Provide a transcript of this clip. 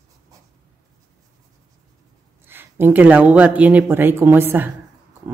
Ven que la uva tiene por ahí como